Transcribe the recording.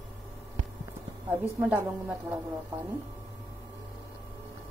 अब इसमें डालूंगी मैं थोड़ा थोड़ा पानी।